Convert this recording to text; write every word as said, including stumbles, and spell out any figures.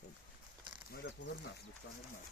Ми йде повернеш, до гермес.